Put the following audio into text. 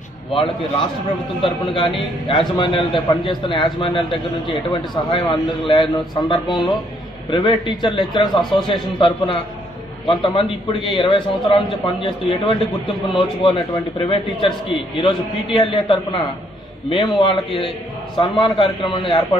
వాళ్ళకి రాష్ట్ర ప్రభుత్వం తరపున కానీ యాజమాన్యాల పనిచేస్తున్న యాజమాన్యాల దగ్గర నుంచి ఎటువంటి సహాయం అందలేని సందర్భంలో private teacher lecturers association తరపున కొంతమంది ఇప్పటికే 20 సంవత్సరాల నుంచి పనిచేస్తూ ఎటువంటి గుర్తింపు నోచుకోనటువంటి ప్రైవేట్ టీచర్స్కి ఈరోజు పీటీఎల్ఏ తరపున మేము వాళ్ళకి సన్మాన కార్యక్రమాన్ని ఏర్పాటు.